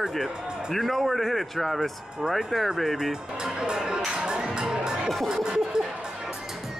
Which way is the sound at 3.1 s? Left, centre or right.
Centre.